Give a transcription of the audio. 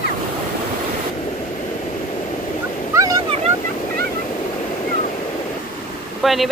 Bueno, y